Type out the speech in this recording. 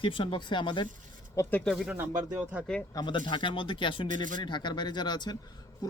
Description বক্সে আমাদের প্রত্যেকটা ভিডিও নাম্বার দেওয়া থাকে। আমাদের ঢাকার মধ্যে cash on delivery, ঢাকার বাইরে যারা আছেন পুরো।